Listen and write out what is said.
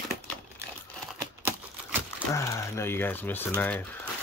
I know you guys missed the knife.